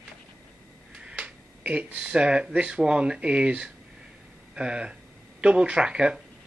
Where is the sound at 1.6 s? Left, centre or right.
Right.